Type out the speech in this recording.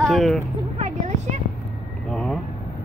There. Supercar dealership. Uh-huh.